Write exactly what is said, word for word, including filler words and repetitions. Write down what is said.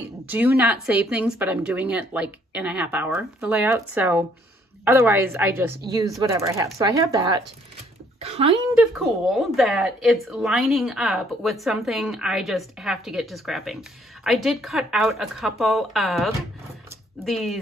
Do not save things, but I'm doing it like in a half hour, the layout. So otherwise I just use whatever I have. So I have that. Kind of cool that it's lining up with something I just have to get to scrapping. I did cut out a couple of these.